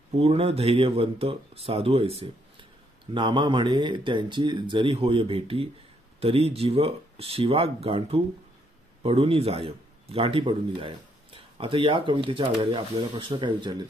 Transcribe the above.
पूर्ण धैर्यवंत साधू ऐसे. नामा म्हणे त्यांची जरी होय भेटी, तरी जीव शिवा गांठी पडूनी जाय, गांठी पडूनी जाय. आता या कवितेच्या आधारे आपल्याला प्रश्न काय विचारले?